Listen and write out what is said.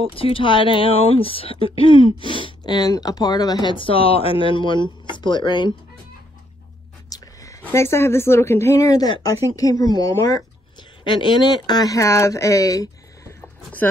Two tie downs and a part of a headstall, and then one split rein. Next, I have this little container that I think came from Walmart, and in it I have a